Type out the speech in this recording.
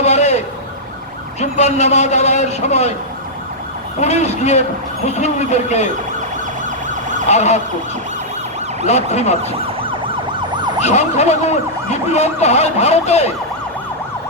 বারে জুম্মার নামাজ আদায়ের সময় পুলিশ গিয়ে মুসল্লিদেরকে আঘাত করছে, লাথি মারছে। সংখ্যালঘু নিপীড়ন তো হয় ভারতে।